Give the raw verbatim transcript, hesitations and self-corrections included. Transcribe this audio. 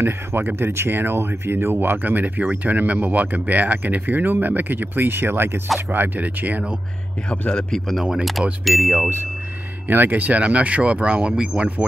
Welcome to the channel. If you're new, welcome. And if you're a returning member, welcome back. And if you're a new member, could you please share, like, and subscribe to the channel? It helps other people know when they post videos. And like I said, I'm not sure if around one week one forty.